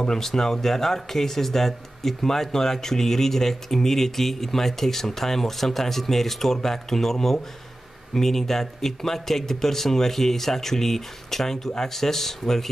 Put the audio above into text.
Problems. Now there are cases that it might not actually redirect immediately, it might take some time, or sometimes it may restore back to normal, meaning that it might take the person where he is actually trying to access,